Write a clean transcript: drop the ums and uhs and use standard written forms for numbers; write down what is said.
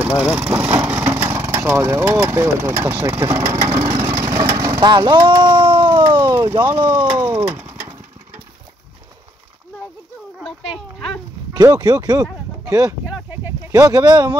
Đây đó. Sao để ô bé ở ta sẽ cái. Ta lô, gió lô. Khiếu khiếu khiếu khiếu khiếu khiếu.